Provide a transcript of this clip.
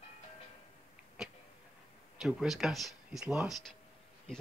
Duke, where's Gus? He's lost. He's